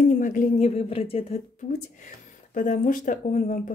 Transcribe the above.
Не могли не выбрать этот путь, потому что он вам